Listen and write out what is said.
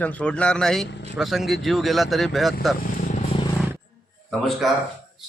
सोडणार नाही, प्रसंगी जीव गेला तरी बेहत्तर. नमस्कार.